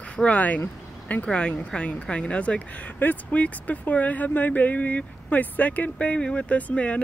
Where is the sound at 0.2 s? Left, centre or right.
Left.